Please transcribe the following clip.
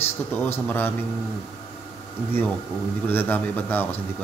Totoo sa maraming, hindi ko nadadamay ibang tao kasi hindi ko